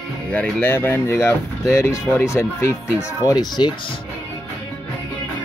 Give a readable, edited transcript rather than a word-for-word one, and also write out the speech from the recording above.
You got 11, you got 30s, 40s, and 50s. 46.